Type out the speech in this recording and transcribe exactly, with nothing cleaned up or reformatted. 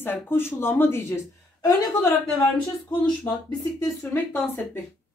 Koşullanma diyeceğiz. Örnek olarak ne vermişiz? Konuşmak, bisiklet sürmek, dans etmek.